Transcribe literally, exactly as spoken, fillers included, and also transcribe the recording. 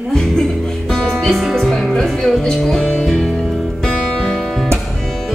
Сейчас песенку споем про звездочку.